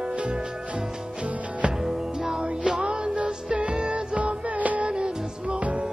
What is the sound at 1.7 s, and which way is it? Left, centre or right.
Music, centre.